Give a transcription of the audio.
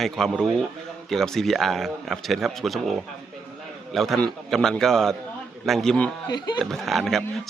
ให้ความรู้เกี่ยวกับ CPR ครับเชิญครับคุณสมโอ แล้วท่านกำนันก็ นั่งยิ้มเป็นประธานนะครับ